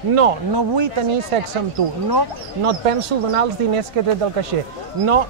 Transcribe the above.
No, no vull tenir sexe amb tu. No, no et penso donar els diners que he tret del caixer. No.